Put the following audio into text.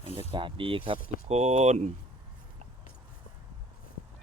บรรยากาศดีครับทุกคน